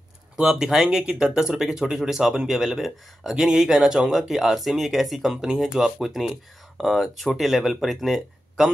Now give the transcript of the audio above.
तो आप दिखाएंगे कि 10-10 रुपए के छोटे छोटे साबुन भी अवेलेबल है। अगेन यही कहना चाहूँगा कि RCM एक ऐसी कंपनी है जो आपको इतनी छोटे लेवल पर इतने कम